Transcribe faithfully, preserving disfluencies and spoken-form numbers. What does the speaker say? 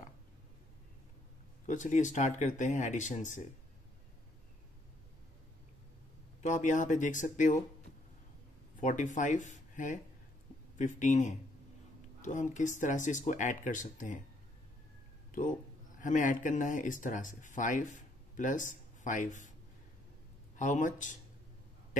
तो चलिए स्टार्ट करते हैं एडिशन से। तो आप यहाँ पे देख सकते हो पैंतालीस है, पंद्रह है, तो हम किस तरह से इसको ऐड कर सकते हैं। तो हमें ऐड करना है इस तरह से, five plus five, how much?